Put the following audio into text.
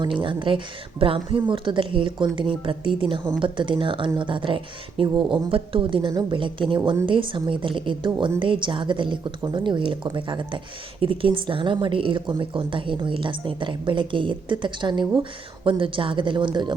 Morning ಅಂದರೆ ಬ್ರಾಹ್ಮಿ ಮುಹೂರ್ತದಲ್ಲಿ ಹೇಳ್ಕೊತೀನಿ ಪ್ರತಿದಿನ 9 ದಿನ ಅನ್ನೋದಾದರೆ, ನೀವು 9 ದಿನವೂ ಬೆಳಗ್ಗೆನೇ ಒಂದೇ ಸಮಯದಲ್ಲಿ ಎದ್ದು ಒಂದೇ ಜಾಗದಲ್ಲಿ ಕುತ್ಕೊಂಡು ನೀವು ಹೇಳ್ಕೊಬೇಕಾಗತ್ತೆ. ಇದಕ್ಕೇನು ಸ್ನಾನ ಮಾಡಿ ಹೇಳ್ಕೊಬೇಕು ಅಂತ ಏನೂ ಇಲ್ಲ ಸ್ನೇಹಿತರೆ. ಬೆಳಗ್ಗೆ ಎದ್ದ ತಕ್ಷಣ ನೀವು ಒಂದು ಜಾಗದಲ್ಲಿ ಒಂದು.